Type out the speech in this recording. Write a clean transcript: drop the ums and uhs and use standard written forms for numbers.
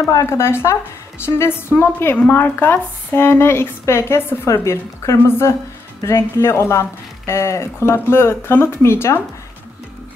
Merhaba arkadaşlar. Şimdi Snoopy marka SNXBK01 kırmızı renkli olan kulaklığı tanıtmayacağım.